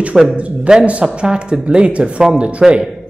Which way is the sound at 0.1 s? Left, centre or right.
Centre.